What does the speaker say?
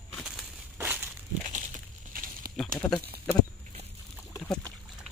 Oh, dapat, dapat, dapat. Dapat.